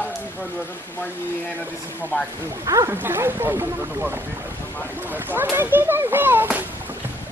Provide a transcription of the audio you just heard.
Mama,